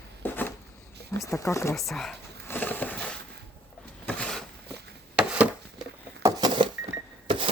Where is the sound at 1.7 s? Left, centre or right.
Centre.